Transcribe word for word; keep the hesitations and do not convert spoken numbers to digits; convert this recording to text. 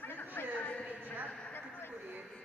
Следующая встреча категории.